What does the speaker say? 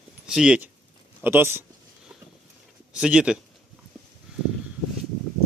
Сидіть. Атос. Сидіти.